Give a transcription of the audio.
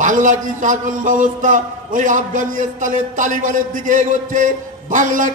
বাংলা কি শাসন ব্যবস্থা ওই আফগানিস্তানের তালিবানের দিকে এগোচ্ছে? বাংলা।